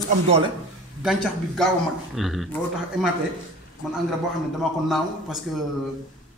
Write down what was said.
Am doole, gàncax bi gaaw a mag. Loolu tax MAP man engrais boo xam ne dama ko naaw parce que.